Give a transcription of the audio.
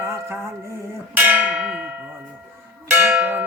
রাখালে Hari বল।